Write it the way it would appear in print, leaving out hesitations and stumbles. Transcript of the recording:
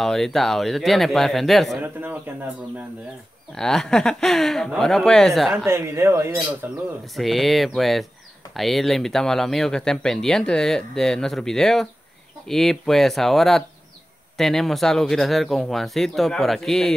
Ahorita tiene para defenderse. Ahora tenemos que andar bromeando ya. Ah. No, bueno, pues. Interesante el video ahí de los saludos. Sí, pues ahí le invitamos a los amigos que estén pendientes de nuestros videos. Y pues ahora tenemos algo que ir a hacer con Juancito por aquí.